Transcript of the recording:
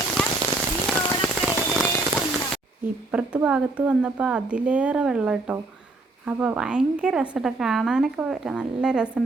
ഇപ്പുറത്ത് ഭാഗത്ത് വന്നപ്പോൾ അതിലേറെ വെള്ളം കേട്ടോ. അപ്പോൾ ഭയങ്കര രസമാട്ടോ കാണാനൊക്കെ, നല്ല രസമുണ്ട്.